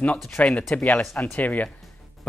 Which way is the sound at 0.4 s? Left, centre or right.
Left.